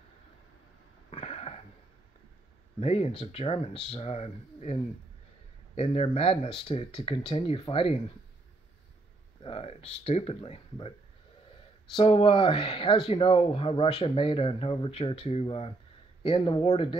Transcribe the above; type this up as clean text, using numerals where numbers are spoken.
Millions of Germans in their madness to continue fighting stupidly. But so, as you know, Russia made an overture to end the war.